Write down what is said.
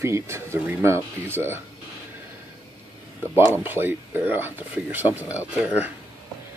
Feet to remount these the bottom plate there. I'll have to figure something out there.